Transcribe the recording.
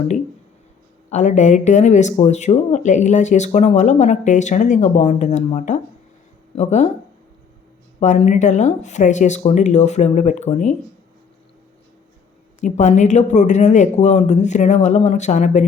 అలా డైరెక్ట్గానే వేసుకోవచ్చు. ఇలా చేసుకోవడం వల్ల మనకు టేస్ట్ అనేది ఇంకా బాగుంటుంది అనమాట. ఒక 1 మినిట్ అలా ఫ్రై చేసుకోండి లో ఫ్లేమ్లో పెట్టుకొని. ఈ పన్నీర్లో ప్రోటీన్ అనేది ఎక్కువగా ఉంటుంది, తినడం వల్ల మనకు చాలా బెనిఫిట్.